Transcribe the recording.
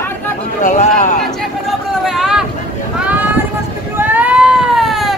Harga 70 CP double WA. Mari Mas dulu.